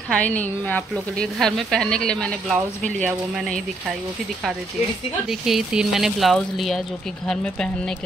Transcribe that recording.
दिखाई नहीं मैं आप लोगों के लिए, घर में पहनने के लिए मैंने ब्लाउज़ भी लिया, वो मैं नहीं दिखाई, वो भी दिखा देती हूँ। देखिए ये 3 मैंने ब्लाउज़ लिया जो कि घर में पहनने के।